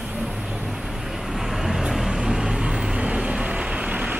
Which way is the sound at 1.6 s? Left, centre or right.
Centre.